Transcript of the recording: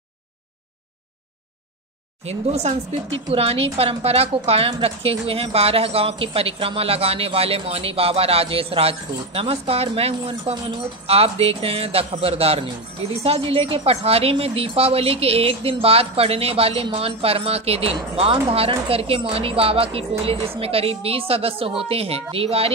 हिंदू संस्कृति की पुरानी परंपरा को कायम रखे हुए हैं 12 गांव की परिक्रमा लगाने वाले मौनी बाबा राजेश राजपूत। नमस्कार, मैं हूं अनुपम अनूप, आप देख रहे हैं द खबरदार न्यूज। विदिशा जिले के पठारी में दीपावली के एक दिन बाद पड़ने वाली मौन परमा के दिन मौन धारण करके मौनी बाबा की टोली, जिसमें करीब 20 सदस्य होते हैं, दीवारी।